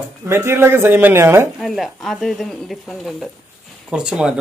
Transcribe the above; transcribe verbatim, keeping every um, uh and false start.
മെറ്റീരിയലൊക്കെ same തന്നെയാണ്. അല്ല, അത് ഇതും ഡിഫറെന്റ് ഉണ്ട്, കുറച്ച് മാറ്റം.